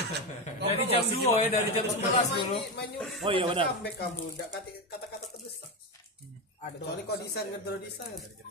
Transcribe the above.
Dari jam 2 ya, dari jam 11 dulu. Oh iya, benar. Comeback kamu, dak kata-kata terdesak. Kecuali kau desain, ngedraw desain.